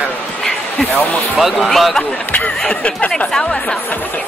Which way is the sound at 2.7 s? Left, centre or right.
Left.